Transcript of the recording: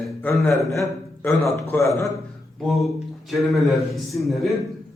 Önlerine ön ad koyarak bu kelimelerin, isimlerin.